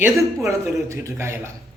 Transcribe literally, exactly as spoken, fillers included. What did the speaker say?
எதிர்ப்புகளை தெரிவிச்சுக்கிட்டு இருக்காங்களாம்.